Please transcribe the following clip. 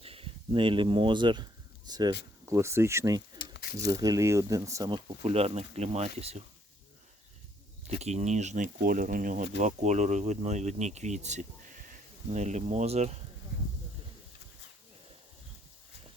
Нелі Мозер. Це класичний, взагалі один з самих популярних клематисів. Такий ніжний колір у нього, два кольори в одній квітці. Нелі Мозер.